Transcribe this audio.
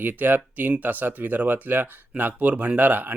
येत्या 3 तासात विदर्भातल्या नागपूर, भंडारा.